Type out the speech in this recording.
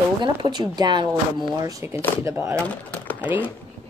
So we're going to put you down a little more so you can see the bottom. Ready?